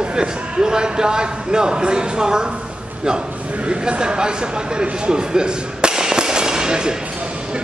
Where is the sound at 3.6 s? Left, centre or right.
Right.